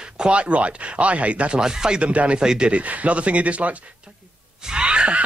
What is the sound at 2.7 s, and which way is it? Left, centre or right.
Speech, right.